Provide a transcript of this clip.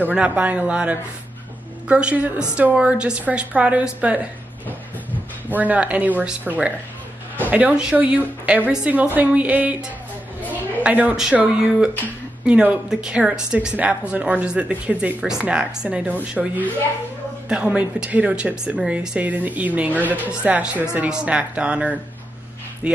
So we're not buying a lot of groceries at the store, just fresh produce, but we're not any worse for wear. I don't show you every single thing we ate. I don't show you, you know, the carrot sticks and apples and oranges that the kids ate for snacks, and I don't show you the homemade potato chips that Marius ate in the evening, or the pistachios that he snacked on, or the